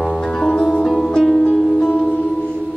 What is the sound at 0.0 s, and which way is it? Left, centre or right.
Music, centre.